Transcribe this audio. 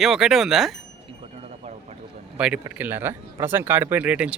ఏ ఒకటే ఉందా? బయట పట్టుకెళ్ళారా? ప్రస్తుతం కాడిపోయిన రేట్ ఏం?